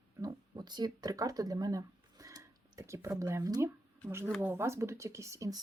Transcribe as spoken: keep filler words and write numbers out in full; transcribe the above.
Ну, оці три карти для мене такі проблемні. Можливо, у вас будуть якісь.